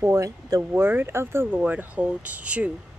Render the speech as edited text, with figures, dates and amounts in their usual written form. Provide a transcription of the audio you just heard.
For the word of the Lord holds true.